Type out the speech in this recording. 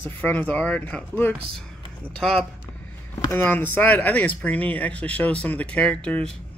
The front of the art and how it looks, the top, and on the side, I think it's pretty neat. It actually shows some of the characters.